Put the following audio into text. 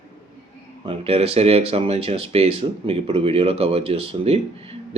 మనకి టెర్రస్ ఏరియాకి సంబంధించిన స్పేస్ మీకు ఇప్పుడు వీడియోలో కవర్ చేస్తుంది.